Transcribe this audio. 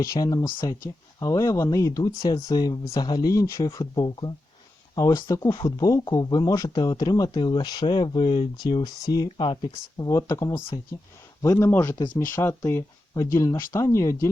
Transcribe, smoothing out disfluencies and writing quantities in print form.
Звичайному сеті, але вони йдуться з взагалі іншою футболкою. А ось таку футболку ви можете отримати лише в DLC Apex, в от такому сеті. Ви не можете змішати отдільно штані і отдільно.